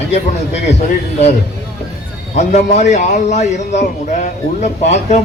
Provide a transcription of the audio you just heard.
அஞ்சப்பனுக்கு தெரியும் சொல்லிட்டு இருந்தாரு. அந்த மாதிரி ஆள்லாம் இருந்தாலும் கூட உள்ள பார்க்க.